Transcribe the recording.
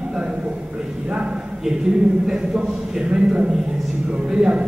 De complejidad y escribe un texto que no entra ni en enciclopedia.